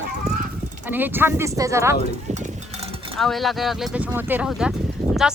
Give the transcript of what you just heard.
आणि हे छान दिसतंय जरा. आवळे लागायला लागले, त्याच्यामुळे ते राहू द्या.